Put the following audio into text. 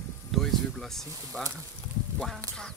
2,5/4.